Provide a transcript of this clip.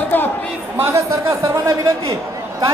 Please मागे सरका, सर्वांना विनंती.